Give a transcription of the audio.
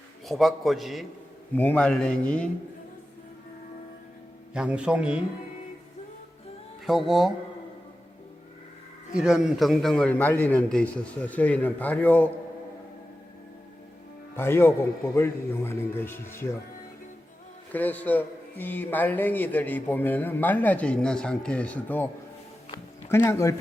호박꼬지, 무말랭이, 양송이, 표고 이런 등등을 말리는 데 있어서 저희는 바이오 공법을 이용하는 것이지요. 그래서 이 말랭이들이 보면은 말라져 있는 상태에서도 그냥